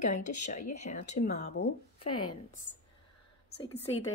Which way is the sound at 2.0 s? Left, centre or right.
Left.